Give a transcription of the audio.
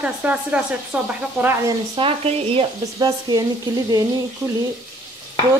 Sidaasay kusoo baxda quraacdeeni saakay iyo basbaaskeeni, kilideeni kulli.